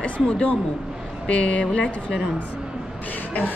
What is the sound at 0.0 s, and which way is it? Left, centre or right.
A woman's voice, left.